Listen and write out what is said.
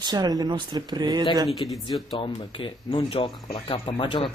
Le nostre prede. Le tecniche di zio Tom, che non gioca con la K ma gioca.